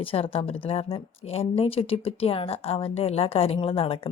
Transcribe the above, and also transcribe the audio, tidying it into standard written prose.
നിർത്താൻ പറ്റത്തില്ല. കാരണം എന്നെ ചുറ്റിപ്പറ്റിയാണ് അവന്റെ എല്ലാ കാര്യങ്ങളും നടക്കുന്നത്.